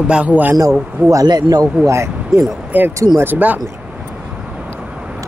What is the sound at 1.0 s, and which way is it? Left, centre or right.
Speech, right.